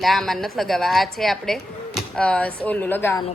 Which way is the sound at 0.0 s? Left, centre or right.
Centre.